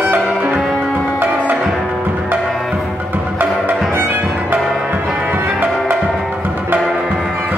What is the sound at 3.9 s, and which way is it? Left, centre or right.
Music, right.